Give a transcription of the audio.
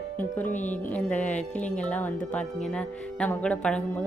குருவி இந்த கிளிங்கெல்லாம் வந்து பார்த்திங்கன்னா நம்ம கூட பழகும்போது.